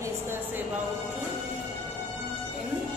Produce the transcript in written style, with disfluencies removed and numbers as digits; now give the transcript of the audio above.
Discuss about in.